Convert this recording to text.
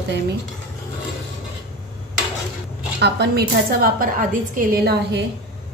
मी आपण मिठाचा वापर आधीच केलेला आहे.